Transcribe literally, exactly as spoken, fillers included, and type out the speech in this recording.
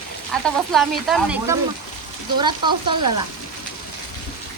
आता बसलो आम्ही इथं आणि एकदम जोरात पाऊस चालू झाला.